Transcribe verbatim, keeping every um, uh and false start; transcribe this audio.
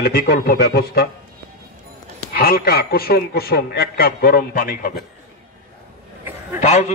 বিকল্প ব্যবস্থা, হালকা কুসুম কুসুম এক কাপ গরম পানি খাবেন। তাও।